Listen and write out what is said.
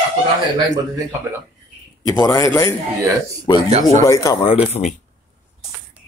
I put a headline, but it didn't come up. You put a headline? Yes. Well, you hold my camera there for me.